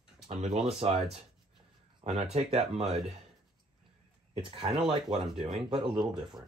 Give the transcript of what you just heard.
I'm going to go on the sides. I'm going to take that mud. It's kind of like what I'm doing, but a little different.